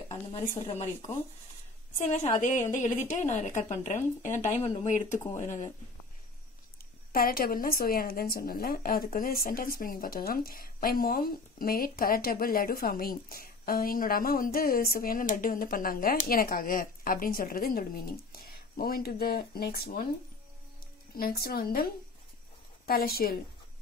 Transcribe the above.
அந்த மாதிரி சொல்கிற மாதிரி இருக்கும். சரி, அதே வந்து எழுதிட்டு நான் ரெக்கார்ட் பண்ணுறேன், ஏன்னா டைம் ரொம்ப எடுத்துக்கும். அதனால பேலட்டபிள்னா சுவையானதுன்னு சொன்னல, அதுக்கு வந்து சென்டென்ஸ் மீனிங் பார்த்தோம்னா, my mom made palatable laddu for me. எங்களோட அம்மா வந்து சுவையான லட்டு வந்து பண்ணாங்க எனக்காக அப்படின்னு சொல்றது இதோட meaning. Moving to the next one. Next one வந்து பேலஷியல்.